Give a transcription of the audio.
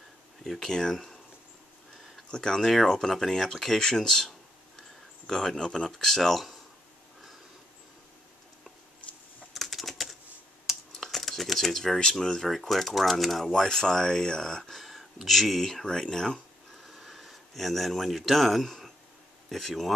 You can click on there, open up any applications. Go ahead and open up Excel. So you can see it's very smooth, very quick. We're on Wi-Fi G right now. And then when you're done, if you want,